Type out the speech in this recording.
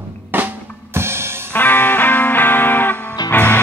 (no speech)